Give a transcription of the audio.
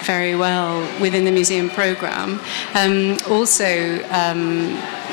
Very well within the museum program. Also,